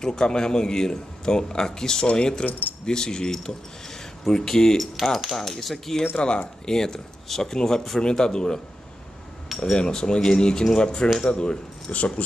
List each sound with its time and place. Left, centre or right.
0.0 s a man's voice: left
5.0 s speech: centre
5.3 s a man's voice: centre
9.6 s a man's voice: left
11.9 s speech: left